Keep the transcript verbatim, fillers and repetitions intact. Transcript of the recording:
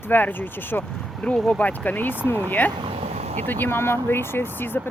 Підтверджуючи, що другого батька не існує. І тоді мама вирішує всі запитання.